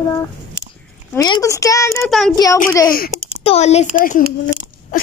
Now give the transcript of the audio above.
एक तो स्टैंड तंग किया मुझे।